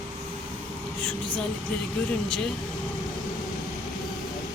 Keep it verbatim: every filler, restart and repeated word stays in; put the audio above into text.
Şu güzellikleri görünce.